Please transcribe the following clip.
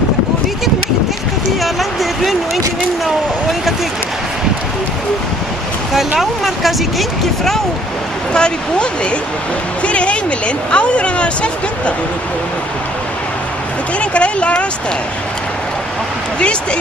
Og við getum ekkert gert að því að landið er hrunið og engin vinna og engar tekjur. Það er lágmark að sé gengið frá hvað er í boði fyrir heimilin áður en það er selt undan. Þetta er engar eðlilegar aðstæður. Við